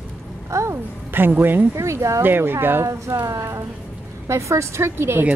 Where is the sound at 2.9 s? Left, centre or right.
Right.